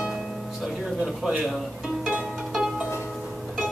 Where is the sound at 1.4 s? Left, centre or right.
Centre.